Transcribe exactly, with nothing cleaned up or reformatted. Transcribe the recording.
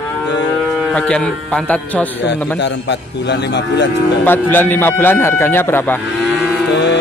Itu Bagian pantat jos, teman-teman. ya, Sekitar empat bulan lima bulan juga. empat bulan lima bulan harganya berapa? Itu.